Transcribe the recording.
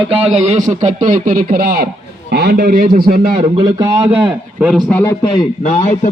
நமக்காக இயேசு கட்டி வைத்திருக்கிறார். ஆண்டவர் இயேசு சொன்னார், உங்களுக்காக ஒரு ஸ்தலத்தை நான் ஆயத்தம்.